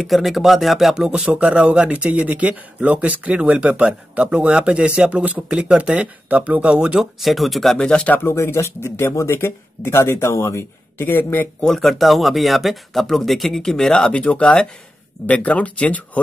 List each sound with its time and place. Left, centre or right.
0.0 s speech: centre
7.0 s speech: centre
8.2 s speech: left
11.6 s speech: centre; by 16.0 s left